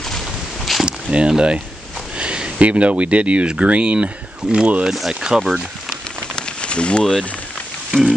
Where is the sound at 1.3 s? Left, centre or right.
Right.